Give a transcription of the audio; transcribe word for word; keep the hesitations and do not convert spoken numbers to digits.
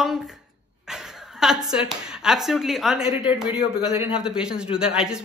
Answer, absolutely unedited video because I didn't have the patience to do that. I just